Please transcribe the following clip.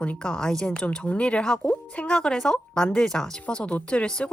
보니까 아, 이젠 좀 정리를 하고 생각을 해서 만들자 싶어서 노트를 쓰고.